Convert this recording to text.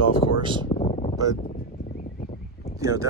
Golf course, but you know,